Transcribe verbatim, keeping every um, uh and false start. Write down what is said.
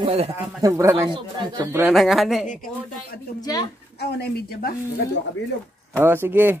Sobra nang sobra na nga ni. Ah, na media ba? Oh, sige.